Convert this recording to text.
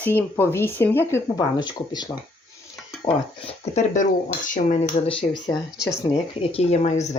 7, по 8, як в яку баночку пішло. От. Тепер беру, от ще в мене залишився часник, який я маю зверху.